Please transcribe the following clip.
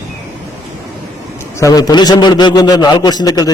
Sir, pollution board ಬೇಕು ಅಂದ್ರೆ 4 ವರ್ಷದಿಂದ ಕೇಳ್ತಾ.